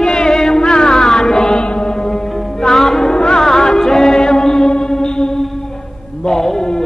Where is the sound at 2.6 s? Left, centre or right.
Centre.